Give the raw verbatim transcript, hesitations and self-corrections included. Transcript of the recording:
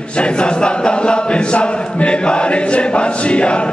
Senza star a pensare, me pare c'è passiar.